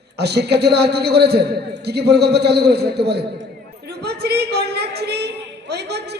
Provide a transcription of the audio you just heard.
আর শিক্ষার জন্য আর কি কি করেছেন, কি কি পরিকল্পনা চালু করেছেন একটু বলেন। রূপশ্রী, কন্যাশ্রী, ঐক্যশ্রী।